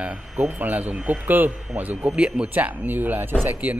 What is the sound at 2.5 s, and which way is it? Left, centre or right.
Speech, right.